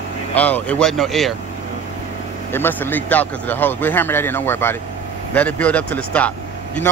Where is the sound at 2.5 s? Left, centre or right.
Centre.